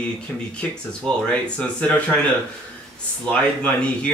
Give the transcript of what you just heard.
Can be kicks as well, right? So instead of trying to slide my knee here,